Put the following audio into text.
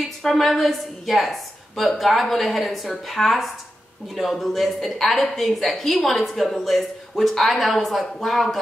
From my list? Yes. But God went ahead and surpassed, you know, the list and added things that he wanted to be on the list, which I now was like, wow,